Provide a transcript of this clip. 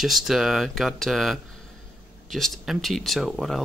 Just got just emptied. So what I'll